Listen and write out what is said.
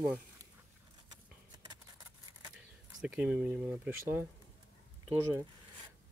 С таким именем она пришла. Тоже.